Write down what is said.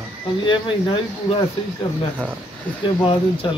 अब ये महीना भी पूरा ऐसे ही करना है। उसके बाद इंशाल्लाह।